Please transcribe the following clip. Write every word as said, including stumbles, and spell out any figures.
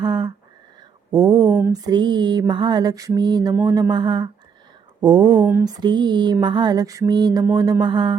ओम श्री महालक्ष्मी नमो नमः. ओम श्री महालक्ष्मी नमो नमः.